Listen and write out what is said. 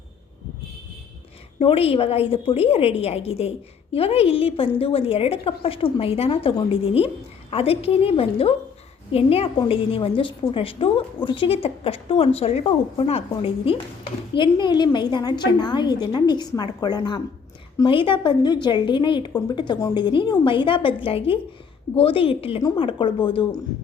ನೋಡಿ, ಇವಾಗ ಇದು ಪುಡಿ ರೆಡಿಯಾಗಿದೆ. ಇವಾಗ ಇಲ್ಲಿ ಬಂದು ಒಂದು 2 ಕಪ್ಪಷ್ಟು ಮೈದಾನ ತೊಗೊಂಡಿದ್ದೀನಿ. ಅದಕ್ಕೇ ಬಂದು ಎಣ್ಣೆ ಹಾಕ್ಕೊಂಡಿದ್ದೀನಿ, 1 ಸ್ಪೂನಷ್ಟು, ರುಚಿಗೆ ತಕ್ಕಷ್ಟು ಒಂದು ಸ್ವಲ್ಪ ಉಪ್ಪನ್ನು ಹಾಕ್ಕೊಂಡಿದ್ದೀನಿ. ಎಣ್ಣೆಯಲ್ಲಿ ಮೈದಾನ ಚೆನ್ನಾಗಿ ಇದನ್ನು ಮಿಕ್ಸ್ ಮಾಡ್ಕೊಳ್ಳೋಣ. ಮೈದಾ ಬಂದು ಜಲ್ಡಿನ ಇಟ್ಕೊಂಡ್ಬಿಟ್ಟು ತೊಗೊಂಡಿದ್ದೀನಿ. ನೀವು ಮೈದಾ ಬದಲಾಗಿ ಗೋಧಿ ಹಿಟ್ಟನ್ನು ಮಾಡ್ಕೊಳ್ಬೋದು.